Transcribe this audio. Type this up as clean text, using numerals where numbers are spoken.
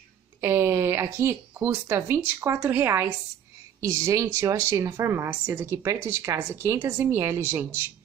Aqui custa R$ 24. E, gente, eu achei na farmácia daqui perto de casa, 500 ml, gente.